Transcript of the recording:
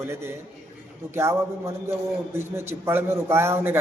बोले थे। तो क्या हुआ फिर मालूम क्या, वो बीच में चिप्पड़ में रुकाया उन्हें।